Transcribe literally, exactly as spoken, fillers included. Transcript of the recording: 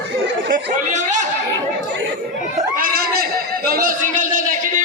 बोलियो ना. अरे, दोनों सिंगल.